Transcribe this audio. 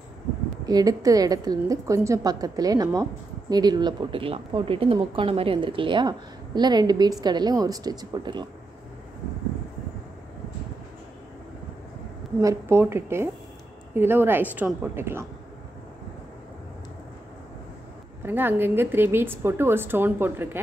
எடுத்த இடத்துலேருந்து கொஞ்சம் பக்கத்துலேயே நம்ம நீடில் உள்ள போட்டுக்கலாம். போட்டுட்டு இந்த முக்கோணம் மாதிரி வந்திருக்கு இல்லையா, இதில் 2 பீட்ஸ் கடையிலையும் ஒரு ஸ்டிச் போட்டுக்கலாம். இந்த மாதிரி போட்டுட்டு இதில் ஒரு ஐ ஸ்டோன் போட்டுக்கலாம். பாருங்க, அங்கங்கே 3 பீட்ஸ் போட்டு ஒரு ஸ்டோன் போட்டிருக்கேன்.